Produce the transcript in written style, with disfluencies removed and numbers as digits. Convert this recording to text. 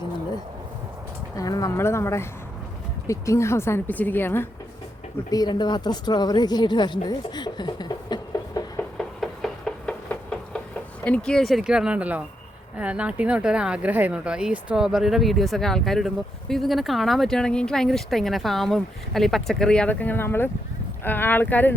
അങ്ങനെ നമ്മൾ നമ്മുടെ പിക്കിങ് അവസാനിപ്പിച്ചിരിക്കുകയാണ്. കുട്ടി രണ്ട് പാത്രം സ്ട്രോബെറി ഒക്കെ ആയിട്ട് വരുന്നുണ്ട്. എനിക്ക് ശരിക്കും പറഞ്ഞിട്ടുണ്ടല്ലോ, നാട്ടിൽ നിന്ന് തൊട്ട് ഒരു ആഗ്രഹമായിരുന്നു കേട്ടോ, ഈ സ്ട്രോബെറിയുടെ വീഡിയോസൊക്കെ ആൾക്കാർ ഇടുമ്പോൾ ഇതിങ്ങനെ കാണാൻ പറ്റുകയാണെങ്കിൽ എനിക്ക് ഭയങ്കര ഇഷ്ടം. ഇങ്ങനെ ഫാമും അല്ലെങ്കിൽ പച്ചക്കറി അതൊക്കെ ഇങ്ങനെ നമ്മൾ ആൾക്കാർ.